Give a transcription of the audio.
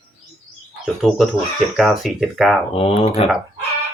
จุดธูปก็ถูก79479 อ๋อครับ ครับ